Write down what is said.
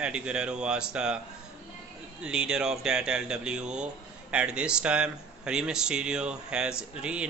Eddie Guerrero was the leader of that LWO. At this time, Rey Mysterio has